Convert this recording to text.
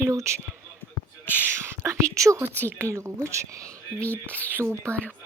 Ключ. А від чого цей ключ? Від супер.